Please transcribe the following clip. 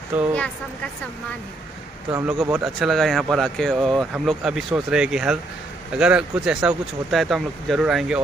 ये असम का सम्मान है। तो हम लोग को बहुत अच्छा लगा यहाँ पर आके, और हम लोग अभी सोच रहे हैं कि अगर कुछ ऐसा कुछ होता है तो हम लोग ज़रूर आएंगे।